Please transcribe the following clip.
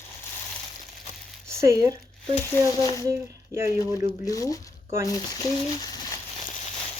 Сир, той, що я завжди, я його люблю, канівський він.